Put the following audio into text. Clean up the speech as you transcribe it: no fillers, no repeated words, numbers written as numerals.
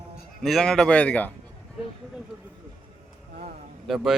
నిజంగా 75గా? 70.